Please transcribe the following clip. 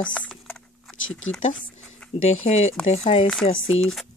Chiquitas. Deja ese así.